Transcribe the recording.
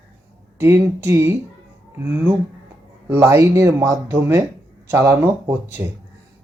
ট্রেনটি লুপ লাইনের মাধ্যমে চালানো হচ্ছে।